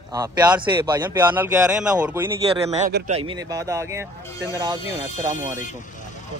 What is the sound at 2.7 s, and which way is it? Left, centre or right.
Speech, right.